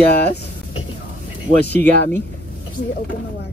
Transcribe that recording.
Guys, what she got me? Can you open the wax?